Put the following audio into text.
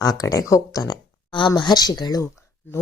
ಆ ಕಡೆಗೆ ಹೋಗ್ತಾನೆ. ಆ ಮಹರ್ಷಿಗಳು.